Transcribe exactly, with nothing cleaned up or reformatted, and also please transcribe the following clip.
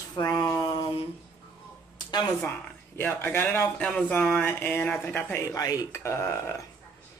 From Amazon. Yep, I got it off Amazon, and I think I paid like uh,